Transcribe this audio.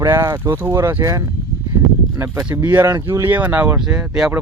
આપણે આ ચોથું વર્ષ છે ને પછી બિયારણ કયું લઈ આવ્યા ને આ વર્ષે તે આપણે.